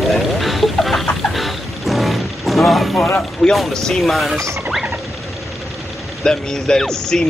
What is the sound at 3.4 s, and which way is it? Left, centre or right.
Speech, centre.